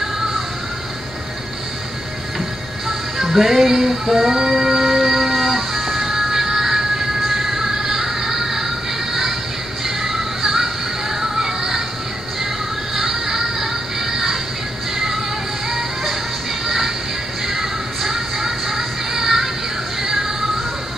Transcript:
Waiting for.